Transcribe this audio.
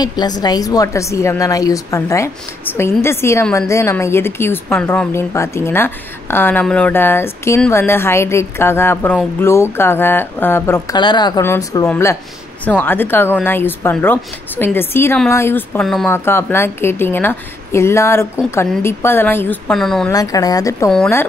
Plus rice water serum தான் நான் use பண்ணுறேன். ஸோ இந்த சீரம் வந்து நம்ம எதுக்கு யூஸ் பண்ணுறோம் அப்படின்னு பார்த்தீங்கன்னா, நம்மளோட ஸ்கின் வந்து ஹைட்ரேட்காக, அப்புறம் க்ளோக்காக, அப்புறம் கலர் ஆகணும்னு சொல்லுவோம்ல, ஸோ அதுக்காகவும் தான் யூஸ் பண்ணுறோம். ஸோ இந்த சீரம்லாம் யூஸ் பண்ணுமாக்கா அப்படிலாம் கேட்டிங்கன்னா எல்லாருக்கும் கண்டிப்பாக அதெல்லாம் யூஸ் பண்ணணும்லாம் கிடையாது. டோனர்.